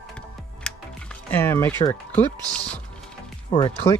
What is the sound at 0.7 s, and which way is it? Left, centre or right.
Music, centre.